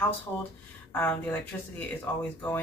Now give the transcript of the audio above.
Household. The electricity is always going.